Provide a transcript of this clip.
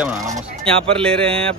बनाना मस्त। यहाँ पर ले रहे हैं।